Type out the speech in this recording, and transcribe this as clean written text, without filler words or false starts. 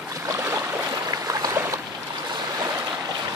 (no speech)